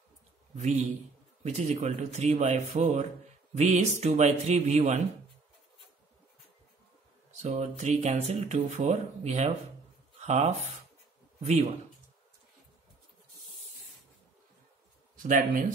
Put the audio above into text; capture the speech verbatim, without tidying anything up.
V, which is equal to three by four. V is two by three V one. So three cancel, two, four, we have half V one. So that means